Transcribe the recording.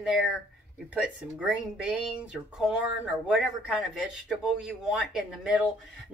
There, you put some green beans or corn or whatever kind of vegetable you want in the middle.